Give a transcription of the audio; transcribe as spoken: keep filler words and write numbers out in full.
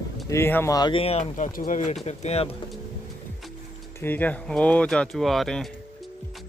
ये हम आ गए हैं, हम चाचू का वेट करते हैं अब। ठीक है, वो चाचू आ रहे हैं।